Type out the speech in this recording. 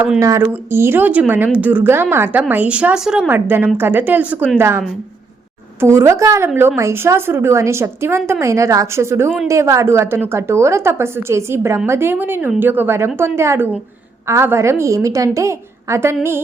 ఉన్నారు? ఈరోజు మనం దుర్గామాత మహిషాసుర మర్దనం కథ తెలుసుకుందాం. పూర్వకాలంలో మహిషాసురుడు అనే శక్తివంతమైన రాక్షసుడు ఉండేవాడు. అతను కఠోర తపస్సు చేసి బ్రహ్మదేవుని నుండి ఒక వరం పొందాడు. ఆ వరం ఏమిటంటే అతన్ని